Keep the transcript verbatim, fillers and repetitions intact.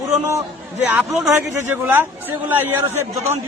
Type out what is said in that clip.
পুরনো যে আপলোড হয়ে গেছে যেগুলা, সেগুলা ইআরও সাহেব যখন।